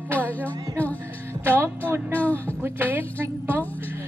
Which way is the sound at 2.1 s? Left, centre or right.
Left.